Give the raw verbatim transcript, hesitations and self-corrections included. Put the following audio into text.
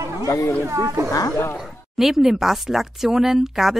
Neben den Bastelaktionen gab